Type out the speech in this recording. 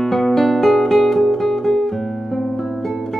(no speech)